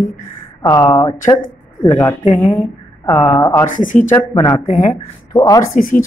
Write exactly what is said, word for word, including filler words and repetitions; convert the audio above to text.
छत लगाते हैं, आरसीसी छत बनाते हैं तो आरसीसी।